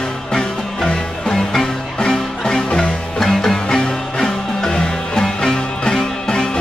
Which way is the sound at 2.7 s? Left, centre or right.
Left.